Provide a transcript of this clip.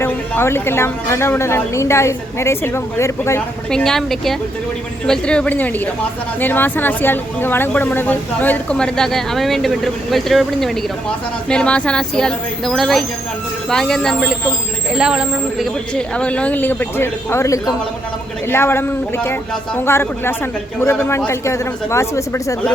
அவர்களுக்கெல்லாம் நலமுடன் நீண்ட ஆயுள், நிறை செல்வம், உயர் புகழ், மெஞ்ஞானம் கிடைக்க உங்கள் திருவடிபணிந்து வேண்டுகிறோம். மேலும் ஆசானாசியால் இங்கு வழங்கப்படும் உணவு நோய் எதிர்க்கும் மருந்தாக அமைய வேண்டும் என்றும் உங்கள் திருவடிபணிந்து வேண்டுகிறோம். மேலும் ஆசானாசியால் இந்த உணவை வாங்கிய நண்பர்களுக்கும் எல்லா வளமும் கிடைக்கப்பெற்று அவர்கள் நோய்கள் நீங்க பெற்று அவர்களுக்கும் எல்லா வளமும் கிடைக்க ஓங்கார குடிலாசான் முருகப்பெருமான் கல்கி அவதாரம் வாசி வசப்பட்ட சத்குரு.